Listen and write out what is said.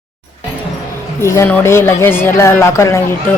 ಈಗ ನೋಡಿ, ಲಗೇಜ್ ಎಲ್ಲ ಲಾಕರ್ನಾಗ ಇಟ್ಟು.